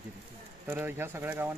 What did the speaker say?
तर ह्या सगळ्या गावांना.